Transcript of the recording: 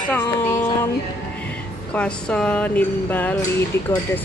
Croissant in Bali di Goddess.